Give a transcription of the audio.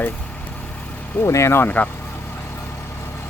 โอ้แน่นอนครับ